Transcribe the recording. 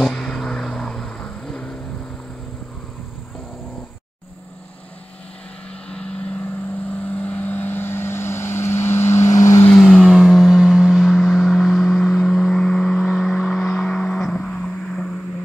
(no speech)